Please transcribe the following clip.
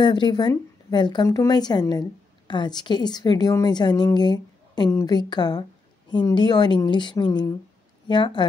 Everyone, welcome to my channel. आज के इस वीडियो में जानेंगे एनवी का हिंदी और इंग्लिश मीनिंग या।